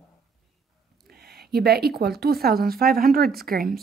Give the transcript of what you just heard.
يبقى equal 2500 grams.